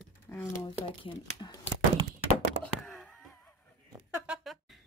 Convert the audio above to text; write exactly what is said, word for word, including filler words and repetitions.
I don't know if I can.